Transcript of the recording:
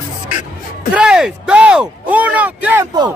3, 2, 1, tiempo.